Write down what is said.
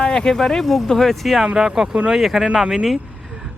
একেবারেই মুগ্ধ হয়েছি, আমরা কখনোই এখানে নামিনি।